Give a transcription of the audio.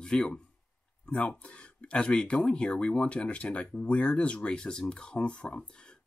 View. Now, as we go in here, we want to understand, like, where does racism come from?